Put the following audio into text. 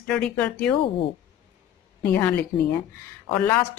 Study करती हो वो यहाँ लिखनी है। और लास्ट।